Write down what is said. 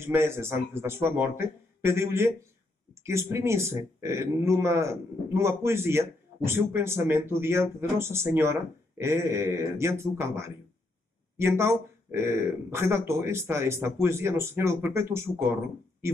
Meses antes da súa morte, pediulle que exprimise nunha poesía o seu pensamento diante de Nosa Señora e diante do Calvario. E entón redatou esta poesía Nosa Señora do Perpetuo Socorro. E.